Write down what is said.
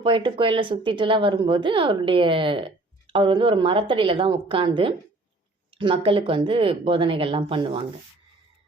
போயிட்டு கோயிலை சுற்றிட்டுலாம் வரும்போது அவர் வந்து ஒரு மரத்தடியில் தான் உட்காந்து மக்களுக்கு வந்து போதனைகள்லாம் பண்ணுவாங்க.